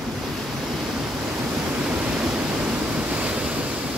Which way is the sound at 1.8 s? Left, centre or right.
Right.